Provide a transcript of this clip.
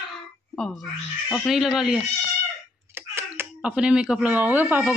ओह, अपने ही लगा लिया, अपने मेकअप लगाओगे पापा।